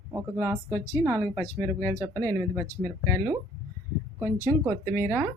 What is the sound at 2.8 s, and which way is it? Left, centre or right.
Speech, centre.